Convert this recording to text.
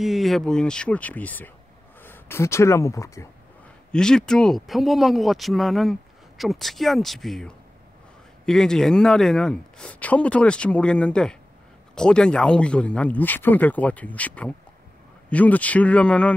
특이해 보이는 시골집이 있어요. 두 채를 한번 볼게요. 이 집도 평범한 것 같지만은 좀 특이한 집이에요. 이게 이제 옛날에는 처음부터 그랬을지 모르겠는데 거대한 양옥이거든요. 한 60평 될 것 같아요. 60평. 이 정도 지으려면은.